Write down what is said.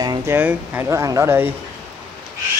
Ăn chứ, hai đứa ăn đó đi.